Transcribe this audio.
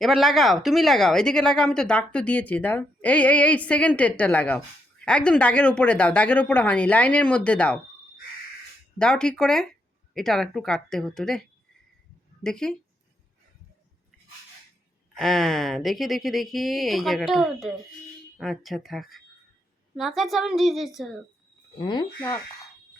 এবার লাগাও, তুমি লাগাও, এদিকে লাগাও। আমি তো দাগ তো দিয়েছি, দাও। এই এই এই সেকেন্ড টেটটা লাগাও, একদম দাগের উপরে দাও। দাগের উপরে হয়নি, লাইনের মধ্যে দাও, দাও ঠিক করে। এটা আর একটু কাটতে হতো রে, দেখি। হ্যাঁ, দেখি দেখি দেখি, এই জায়গাটা। আচ্ছা থাক। নাকে যেমন দিয়ে দিচ্ছ। হুম। নাক।